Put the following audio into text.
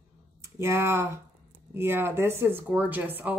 Yeah, this is gorgeous.